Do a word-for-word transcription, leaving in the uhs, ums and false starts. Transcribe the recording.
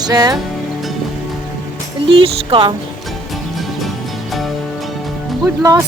Вже ліжка. Будь ласка.